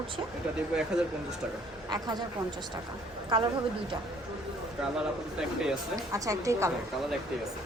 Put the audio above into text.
এটা দেবো 1050 টাকা। 1050 টাকা। কালার হবে দুইটা। কালার আপাতত একটাই আছে। আচ্ছা, একটাই কালার। কালার একটাই আছে।